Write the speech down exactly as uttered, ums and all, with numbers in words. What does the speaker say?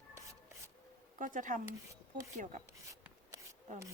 ก็จะทำพวกเกี่ยวกับ